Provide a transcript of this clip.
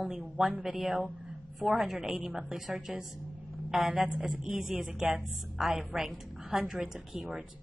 Only one video, 480 monthly searches, and that's as easy as it gets. I've ranked hundreds of keywords.